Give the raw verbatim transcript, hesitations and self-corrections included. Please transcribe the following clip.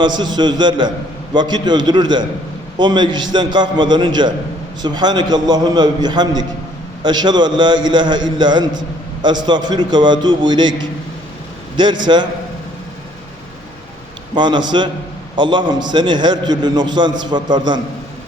Manasız sözlerle vakit öldürür de o meclisten kalkmadan önce Subhaneke Allahümme ve bihamdik eşhedü en la ilahe illa ent estağfiruke ve etubu ileyk derse, manası Allah'ım seni her türlü noksan sıfatlardan.